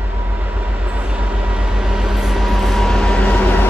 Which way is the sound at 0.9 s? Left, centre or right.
Centre.